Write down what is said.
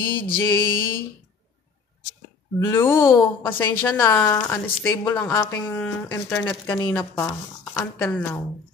DJ Blue. Pasensya na. Unstable ang aking internet kanina pa. Until now.